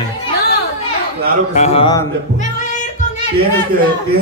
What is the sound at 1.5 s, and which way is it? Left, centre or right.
Speech, centre.